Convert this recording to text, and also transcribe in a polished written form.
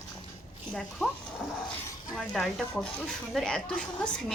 দেখো আমার ডালটা কত সুন্দর, এত সুন্দর স্মেল।